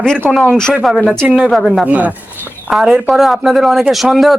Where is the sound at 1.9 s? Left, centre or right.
Right.